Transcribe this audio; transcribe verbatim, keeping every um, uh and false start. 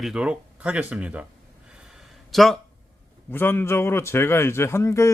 드리도록 하겠습니다. 자, 우선적으로 제가 이제 한글